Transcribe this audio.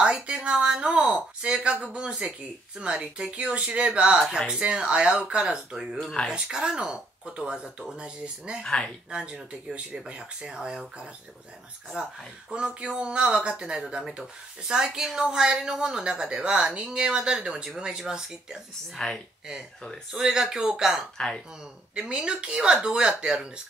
相手側の性格分析、つまり敵を知れば百戦危うからずという昔からのことわざと同じですね。はい。汝の敵を知れば百戦危うからずでございますから、はい、この基本が分かってないとダメと。最近の流行りの本の中では、人間は誰でも自分が一番好きってやつですね。はい。そうです。それが共感。はい。うん。で、見抜きはどうやってやるんですか？